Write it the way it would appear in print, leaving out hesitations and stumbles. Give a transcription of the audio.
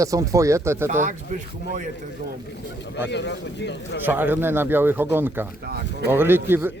Są twoje, te. Tak, Zbyszku, moje te gołąbki. Czarne na białych ogonkach. Orliki.